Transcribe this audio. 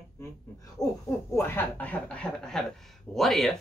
Oh, I have it, I have it, I have it, I have it. What if